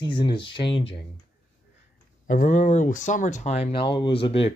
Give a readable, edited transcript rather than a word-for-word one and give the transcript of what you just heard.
Season is changing. I remember it was summertime, now it was a bit